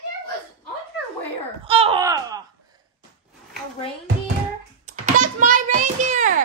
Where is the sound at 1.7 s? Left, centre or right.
Centre.